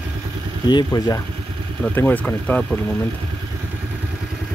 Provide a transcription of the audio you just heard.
Y pues ya, la tengo desconectada por el momento.